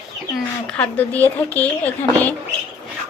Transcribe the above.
খাদ্য দিয়ে থাকি এখানে।